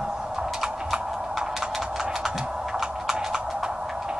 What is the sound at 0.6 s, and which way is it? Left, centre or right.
Typing, centre.